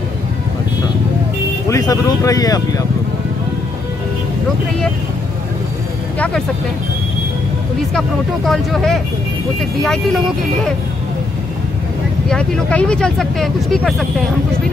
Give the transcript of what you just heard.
अच्छा, पुलिस अब रोक रही है आप लोग को? रोक रही है, क्या कर सकते हैं? पुलिस का प्रोटोकॉल जो है वो सिर्फ वीआईपी लोगों के लिए है। वीआईपी लोग कहीं भी चल सकते हैं, कुछ भी कर सकते हैं, हम कुछ भी।